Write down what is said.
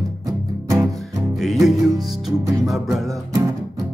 You used to be my brother.